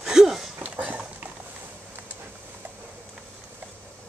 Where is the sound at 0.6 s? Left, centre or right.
Right.